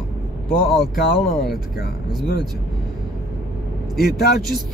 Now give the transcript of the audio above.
По-алкална, нали така, разбирате? И тая чиста